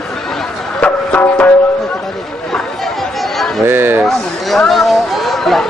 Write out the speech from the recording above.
Wes.